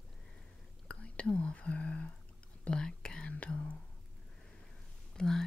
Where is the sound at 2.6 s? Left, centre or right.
Centre.